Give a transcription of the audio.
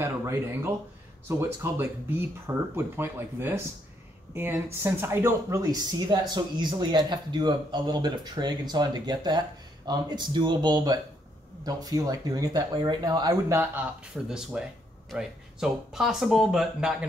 At a right angle. So what's called like B perp would point like this. And since I don't really see that so easily, I'd have to do a little bit of trig and so on to get that. It's doable, but don't feel like doing it that way right now. I would not opt for this way, right? So possible, but not going